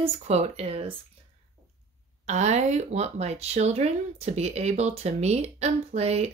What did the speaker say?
His quote is, "I want my children to be able to meet and play